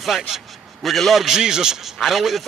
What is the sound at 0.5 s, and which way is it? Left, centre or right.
Speech, centre.